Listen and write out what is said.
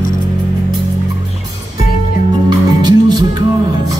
He deals the cards.